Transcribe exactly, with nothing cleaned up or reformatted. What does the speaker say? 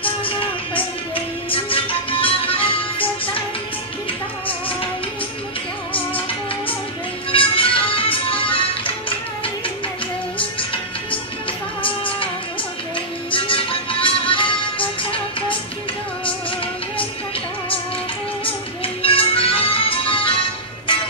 कहाँ पर गई, सताने की तालीम क्या हो गई, तुम्हारी नजर क्यों खफा हो गई, खता बख्श दो अगर खता हो गई।